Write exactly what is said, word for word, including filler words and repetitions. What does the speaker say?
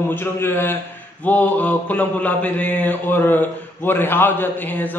मुजरिम जो है वो खुल्लम खुल्ला फिर रहे हैं और वो रिहा हो जाते हैं।